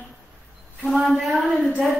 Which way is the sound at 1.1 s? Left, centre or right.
Centre.